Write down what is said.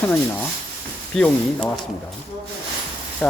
원이나 비용이 나왔습니다. 자,